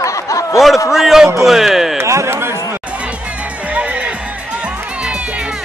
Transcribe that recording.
4-3 Oakland.